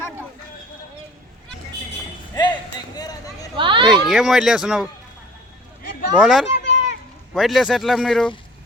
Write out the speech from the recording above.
ఏం white లేస్తున్నావు bowler? White Lay's ఎట్లా మీరు?